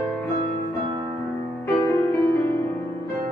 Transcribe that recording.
(no speech)